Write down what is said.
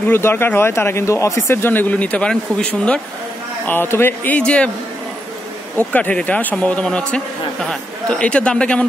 এগুলো দরকার হয় তারা কিন্তু অফিসের জন্য এগুলো নিতে পারেন, খুবই সুন্দর। তবে এই যে ওক কাঠের, এটা সম্ভবত মনে হচ্ছে, হ্যাঁ, তো এটার দামটা কেমন?